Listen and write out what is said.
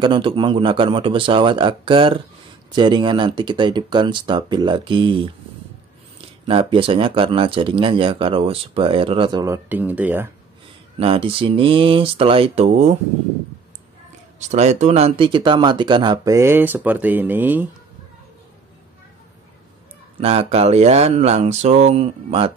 Untuk menggunakan mode pesawat agar jaringan nanti kita hidupkan stabil lagi. Nah, biasanya karena jaringan ya, kalau sebuah error atau loading itu ya. Nah, di sini setelah itu nanti kita matikan HP seperti ini. Nah, kalian langsung mati.